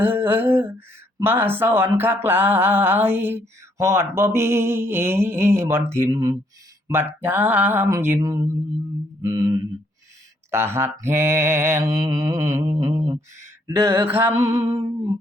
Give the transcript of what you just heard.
อ มาสอนคักหลาย ฮอดบ่มีบ่อนถิ่ม บัดยามยิ้ม ตาฮักแฮง เด้อคำ